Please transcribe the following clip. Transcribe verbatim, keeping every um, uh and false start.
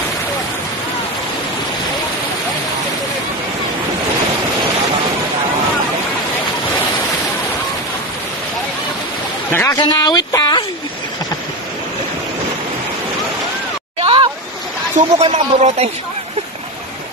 Nakakangawit pa. Subo kayo mga burote.